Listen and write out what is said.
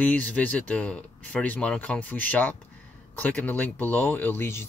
Please visit the Freddy's Modern Kung Fu shop. Click on the link below. It'll lead you